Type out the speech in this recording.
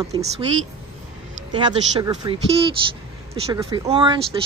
Something sweet. They have the sugar-free peach, the sugar-free orange, the